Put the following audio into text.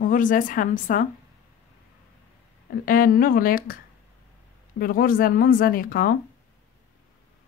غرزة حمصة. الآن نغلق بالغرزة المنزلقة.